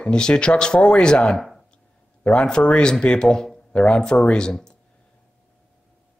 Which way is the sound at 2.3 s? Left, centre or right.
Centre.